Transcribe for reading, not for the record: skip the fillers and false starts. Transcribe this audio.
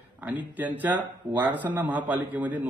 आणि त्यांच्या वारसांना महापालिकेमध्ये.